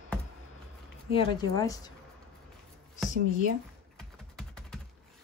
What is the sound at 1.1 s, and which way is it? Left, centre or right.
Speech, centre.